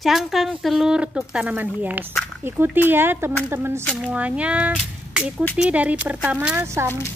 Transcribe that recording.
cangkang telur untuk tanaman hias. Ikuti ya teman-teman semuanya, ikuti dari pertama sampai.